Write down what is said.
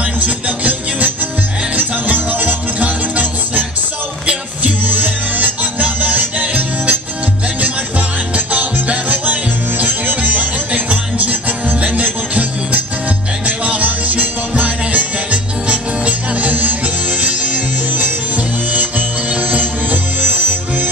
You, they'll kill you, and tomorrow won't cut no slack. So if you live another day, then you might find a better way. But if they find you, then they will kill you, and they will hunt you for night and day.